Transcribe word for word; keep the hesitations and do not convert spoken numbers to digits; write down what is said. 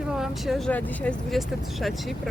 Spodziewałam się, że dzisiaj jest dwudziesty trzeci.